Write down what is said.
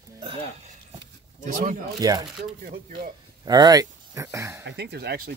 Yeah. This one? Yeah. I'm sure we can hook you up. All right. I think there's actually